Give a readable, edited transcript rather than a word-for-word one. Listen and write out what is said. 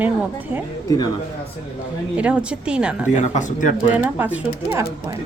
এর মধ্যে 3 আনা। এটা হচ্ছে 3 আনা। 2 আনা 5 রত্তি 8 2 আনা 5 রত্তি 8 পয়েন্ট।